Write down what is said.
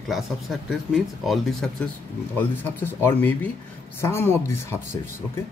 Class of subsets means all the subsets, or maybe some of the subsets, okay.